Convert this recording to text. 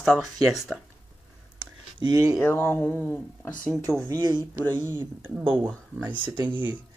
Estava Fiesta. E é uma ROM assim que eu vi aí por aí, boa, mas você tem que